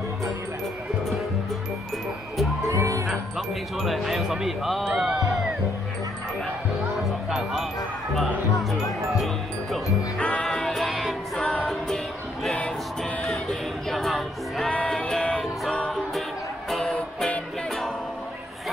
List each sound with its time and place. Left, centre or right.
2.7 s music: right
3.7 s speech: centre
7.1 s music: centre
10.1 s music: centre
10.5 s music: centre
13.2 s music: centre
14.6 s music: centre
16.7 s music: centre